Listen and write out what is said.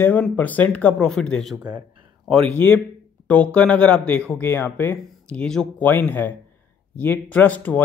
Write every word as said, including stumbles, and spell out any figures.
Percent का profit दे चुका है। और ये टोकन अगर आप देखोगे यहाँ पे, ये जो कॉइन है ये ट्रस्ट।